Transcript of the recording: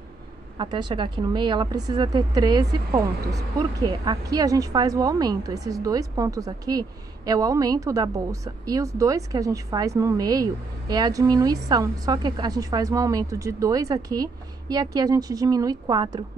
Até chegar aqui no meio, ela precisa ter 13 pontos. Por quê? Aqui a gente faz o aumento, esses dois pontos aqui é o aumento da bolsa, e os dois que a gente faz no meio é a diminuição, só que a gente faz um aumento de 2 aqui e aqui a gente diminui 4.